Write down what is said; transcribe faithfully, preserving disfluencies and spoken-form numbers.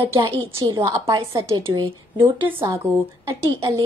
ပြိုင်၏ခြေလွှာအပိုဒ်ဆယ့်တစ်တွင် နိုးတစ္ဆာကိုအတိအလ